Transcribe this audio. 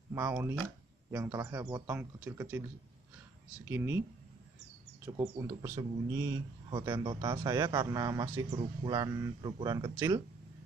Maoni yang telah saya potong kecil-kecil segini, cukup untuk bersembunyi Hottentotta saya karena masih berukuran kecil.